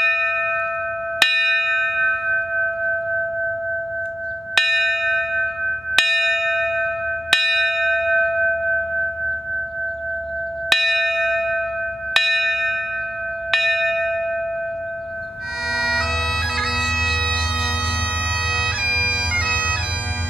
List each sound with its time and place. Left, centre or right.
0.0 s church bell: centre
1.2 s bell: centre
4.6 s bell: centre
10.7 s church bell: centre
12.1 s bell: centre
13.5 s church bell: centre
15.7 s bagpipes: centre
19.3 s bagpipes: right